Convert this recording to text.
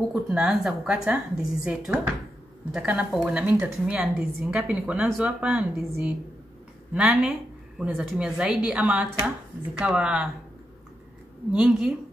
Huku tunaanza kukata ndizi zetu. Nitakana hapa uone mimi nitatumia ndizi ngapi niko nazo hapa, ndizi 8. Unaweza tumia zaidi ama hata zikawa nyingi.